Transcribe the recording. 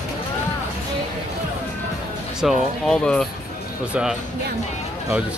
So all the, what's that? Oh, just.